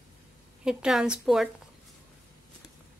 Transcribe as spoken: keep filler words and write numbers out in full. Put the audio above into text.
Hit transport.